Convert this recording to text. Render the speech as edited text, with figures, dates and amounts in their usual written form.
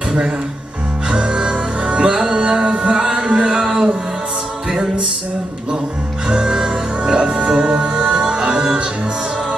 Proud. My love, I know it's been so long, but I thought I'd just.